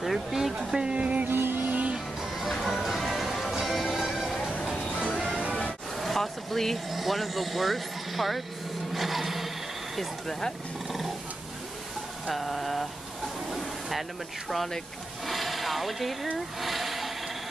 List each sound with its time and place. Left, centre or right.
0.0 s a sound: centre
0.9 s music: right
1.2 s vehicle: right
1.7 s music: right
2.6 s music: centre
5.9 s vehicle: centre
6.9 s speech: centre
8.9 s a sound: centre
9.9 s speech: centre
10.9 s roaring cats: centre
12.3 s a sound: centre
15.2 s a sound: centre
16.3 s speech: centre